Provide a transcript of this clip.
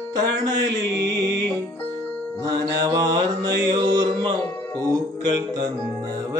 തണലിൽ നനവാർന്നയോർമ്മ പൂക്കൾ തന്നവ.